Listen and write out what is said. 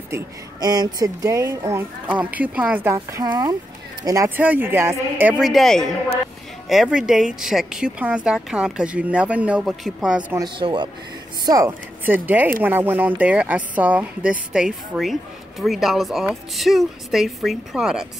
And today on coupons.com, and I tell you guys every day check coupons.com because you never know what coupon's going to show up. So today when I went on there, I saw this Stay Free, $3 off two Stay Free products.